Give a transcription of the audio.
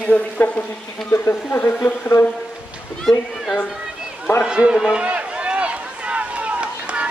Die koppositie doet dat voor zijn clubgenoot. Ik denk aan Mark Wilderman.